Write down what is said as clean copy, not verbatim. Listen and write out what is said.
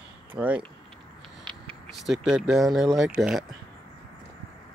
Right? Stick that down there like that.